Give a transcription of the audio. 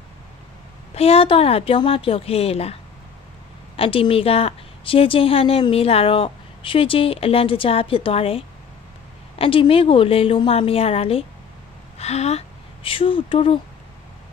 ဖျားသွားတာပျော်မပျော်ခဲ့ရဲ့လား။အန်တီမီကရေချင်းဟန်နဲ့မေးလာတော့ရွှေကြီးအလန့်တကြားဖြစ်သွားတယ်။အန်တီမေကိုလိန်လို့မှမရတာလေ။ဟာရှူတိုးတိုး။